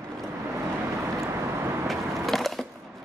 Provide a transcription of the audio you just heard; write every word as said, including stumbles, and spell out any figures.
(no speech)